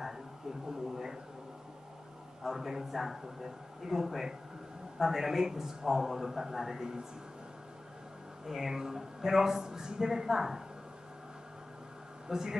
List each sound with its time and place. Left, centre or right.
0.7 s speech: centre
2.4 s speech: centre
8.5 s speech: centre
12.3 s speech: right